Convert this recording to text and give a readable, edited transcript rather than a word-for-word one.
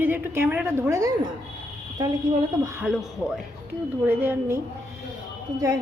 যদি একটু ক্যামেরাটা ধরে দেয় না, তাহলে কি বলতো ভালো হয়, কেউ ধরে দেওয়ার নেই। তো যাই।